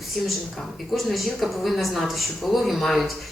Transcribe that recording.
Всім жінкам. І кожна жінка повинна знати, що пологи мають.